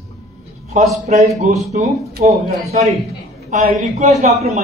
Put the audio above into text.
First prize goes to, oh, sorry, I request Dr.